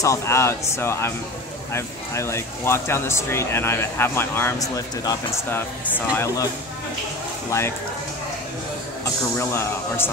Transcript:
Out, so I like walk down the street and I have my arms lifted up and stuff, so I look like a gorilla or something.